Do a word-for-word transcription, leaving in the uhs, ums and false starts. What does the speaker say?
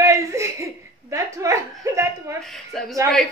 Guys, that one, that one. Subscribe.